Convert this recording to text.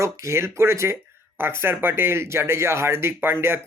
Help করেছে অক্ষর প্যাটেল, জাডেজা, হার্দিক পান্ডিয়া।